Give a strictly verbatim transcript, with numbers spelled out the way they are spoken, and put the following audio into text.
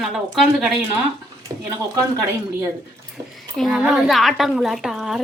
நல்லா உட்காந்து கடையணும். எனக்கு உட்காந்து கடைய முடியாது. எங்கள் அம்மா வந்து ஆட்டாங்கலாட்டம்.